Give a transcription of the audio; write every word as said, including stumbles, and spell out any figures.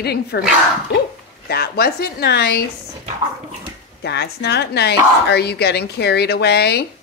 Waiting for me. Ooh, that wasn't nice. That's not nice. Are you getting carried away?